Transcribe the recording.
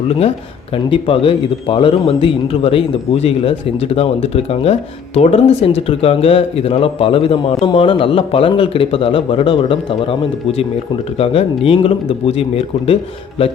சொல்லுங்கள். கண்டிப்பாக இது பலரும் வந்து இன்று வரை இந்த பூஜைகளை செஞ்சுட்டு தான் வந்துட்டு இருக்காங்க, தொடர்ந்து செஞ்சுட்டு இருக்காங்க. இதனால் பலவிதமான நல்ல பலன்கள் கிடைப்பதால் வருட வருடம் தவறாமல் இந்த பூஜையை மேற்கொண்டுட்டு இருக்காங்க. நீங்களும் இந்த பூஜையை மேற்கொண்டு.